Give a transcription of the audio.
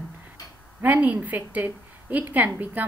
When infected, it can become